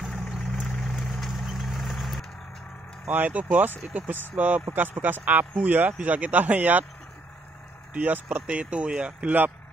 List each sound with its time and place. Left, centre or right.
0.0 s vehicle: centre
3.1 s speech: right
7.9 s speech: right